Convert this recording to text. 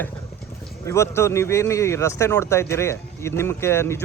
ಇವತ್ತು ನೀವೇನು ಈ ರಸ್ತೆ ನೋಡ್ತಾ ಇದ್ದೀರಿ, ಇದು ನಿಮಗೆ ನಿಜ.